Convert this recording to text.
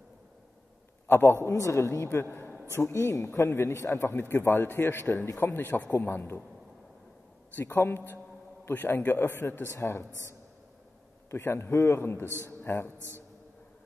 Aber auch unsere Liebe zu ihm können wir nicht einfach mit Gewalt herstellen. Die kommt nicht auf Kommando. Sie kommt durch ein geöffnetes Herz, durch ein hörendes Herz.